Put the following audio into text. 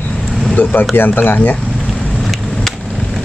Untuk bagian tengahnya.